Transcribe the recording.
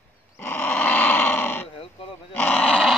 Help করো।